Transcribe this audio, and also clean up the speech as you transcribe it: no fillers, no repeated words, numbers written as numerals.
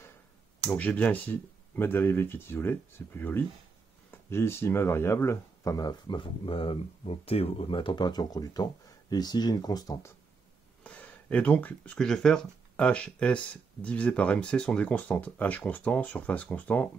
Donc j'ai bien ici ma dérivée qui est isolée, c'est plus joli. J'ai ici ma variable, enfin mon T, ma température au cours du temps, et ici j'ai une constante. Et donc, ce que je vais faire, HS divisé par MC sont des constantes. H constant, surface constant,